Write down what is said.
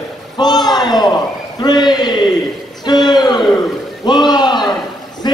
4, 3, 2, 1.